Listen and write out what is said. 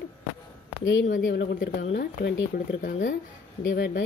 Gain வந்து எவ்வளோ கொடுத்துருக்காங்கன்னா 20 கொடுத்துருக்காங்க. Divide by.